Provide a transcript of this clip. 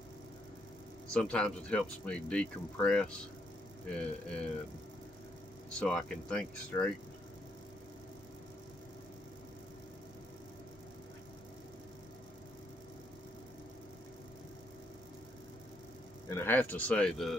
Sometimes it helps me decompress and so I can think straight. And I have to say,